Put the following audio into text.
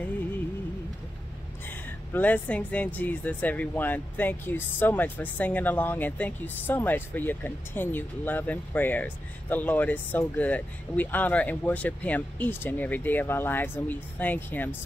Blessings in Jesus, everyone. Thank you so much for singing along, and thank you so much for your continued love and prayers. The Lord is so good. We honor and worship him each and every day of our lives, and we thank him.